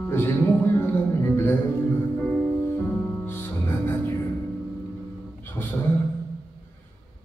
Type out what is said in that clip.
Mais il mourut à la nuit blême, sonna d'adieu. Sans ça.